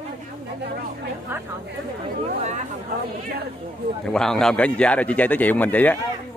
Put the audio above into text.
Qua Hòn Thơm cỡ gì cha rồi chị chơi tới chiều mình chị á.